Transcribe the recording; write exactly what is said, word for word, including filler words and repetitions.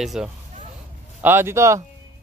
So. Ah, dito.